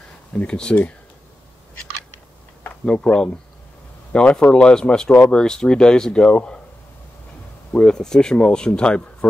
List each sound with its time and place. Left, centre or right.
0.3 s speech: left
2.8 s speech: centre
7.7 s speech: centre